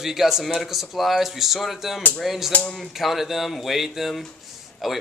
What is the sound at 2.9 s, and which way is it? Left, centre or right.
Speech, centre.